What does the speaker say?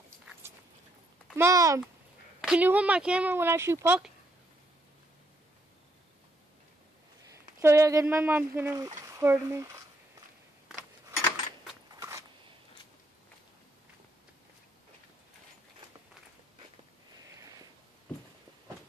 Mom, can you hold my camera when I shoot puck? So yeah, guys, my mom's gonna record me.